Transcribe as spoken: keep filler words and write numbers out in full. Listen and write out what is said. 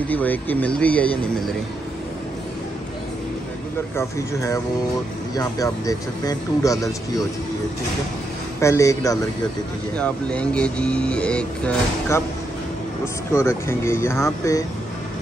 थी वो एक की मिल रही है या नहीं मिल रही। रेगुलर कॉफ़ी जो है वो यहाँ पे आप देख सकते हैं टू डॉलर्स की हो चुकी है, ठीक है। पहले एक डॉलर की होती थी। ये आप लेंगे जी एक कप, उसको रखेंगे यहाँ पे।